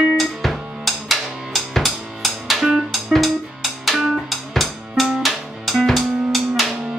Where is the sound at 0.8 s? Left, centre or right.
Centre.